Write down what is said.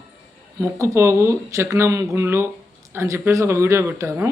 ముక్కుపోగు చక్నం గుండ్లు అని చెప్పేసి ఒక వీడియో పెట్టాను.